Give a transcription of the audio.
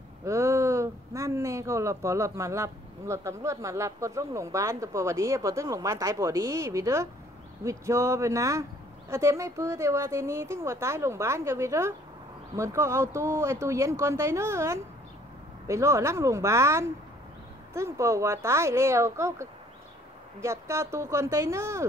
เออ นั่นแน่เขารถพอรถมารับรถตำรวจมารับก็ส่งโรงพยาบาลแต่พอดีพอถึงโรงพยาบาลตายพอดีวิเด้อ วิดโชไปนะแต่ไม่พื้แต่ว่าทีนี้ถึงว่าตายโรงพยาบาลก็วิเด้อ เหมือนก็เอาตู้ไอ้ตู้เย็นคอนเทนเนอร์อัน ไปล่อหลังโรงพยาบาล ถึงพอว่าตายแล้วก็ ยัดกาตู้คอนเทนเนอร์